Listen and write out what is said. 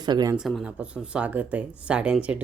सगळ्यांचं मनापासून स्वागत आहे. साड्यांचे.